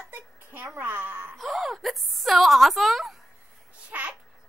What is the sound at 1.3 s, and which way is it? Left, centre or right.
A woman's voice, centre.